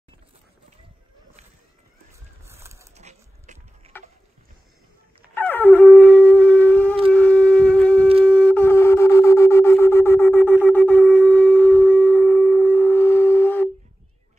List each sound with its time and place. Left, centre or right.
2.4 s a sound: centre
3.0 s dog: right
5.3 s wind instrument: centre
8.2 s shofar: centre